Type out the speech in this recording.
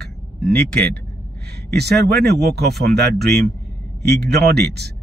naked. He said when he woke up from that dream, he ignored it.